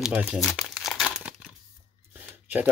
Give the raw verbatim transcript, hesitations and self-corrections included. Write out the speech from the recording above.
Button. Check